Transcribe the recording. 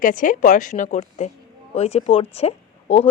গেছে পড়াশোনা করতে, ওই যে পড়ছে। ও।